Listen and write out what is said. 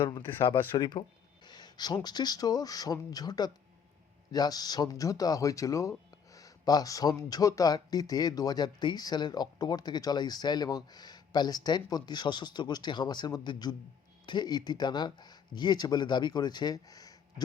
প্রধানমন্ত্রী শাহবাজ শরীফও। সংশ্লিষ্ট সমঝোতা হয়েছিল বা সমঝোতাটিতে 2023 সালের অক্টোবর থেকে চলা ইসরায়েল এবং প্যালেস্টাইনপন্থী সশস্ত্র গোষ্ঠী হামাসের মধ্যে যুদ্ধে ইতি টানা গিয়েছে বলে দাবি করেছে।